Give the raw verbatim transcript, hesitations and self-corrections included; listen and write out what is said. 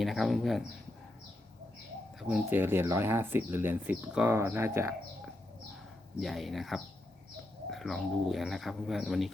นะครับเพื่อนๆ ถ้าเพื่อนเจอเหรียญร้อยห้าสิบหรือเหรียญสิบก็น่าจะ ใหญ่นะครับ ลองดูกันนะครับเพื่อนๆวันนี้